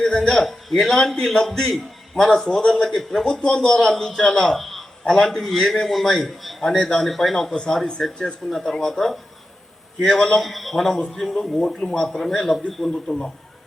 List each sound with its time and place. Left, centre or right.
0.0 s a man's voice: centre
4.5 s a sound: centre
5.0 s a man's voice: centre
7.5 s a man's voice: centre
10.3 s a man's voice: centre